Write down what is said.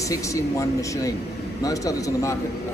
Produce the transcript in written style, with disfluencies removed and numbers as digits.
6-in-1 machine. Most others on the market